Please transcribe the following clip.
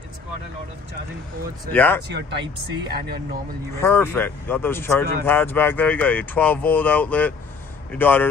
It's got a lot of charging ports. Yeah. That's your Type C and your normal USB. Perfect. Got those charging pads back there. You got your 12-volt outlet. Your daughter.